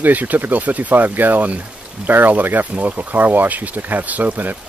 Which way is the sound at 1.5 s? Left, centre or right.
Right.